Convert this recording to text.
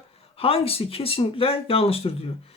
Hangisi kesinlikle yanlıştır diyor.